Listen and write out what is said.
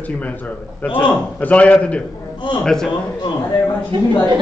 15 minutes early. That's it. That's all you have to do. That's it.